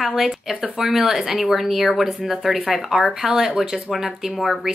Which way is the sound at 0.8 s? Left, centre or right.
Centre.